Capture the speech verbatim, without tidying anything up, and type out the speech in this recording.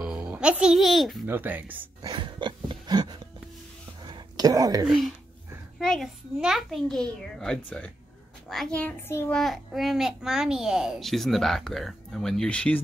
Messy teeth. No thanks. Get out of here. Like a snapping gator. I'd say. I can't see what room it mommy is. She's in the back there. And when you're she's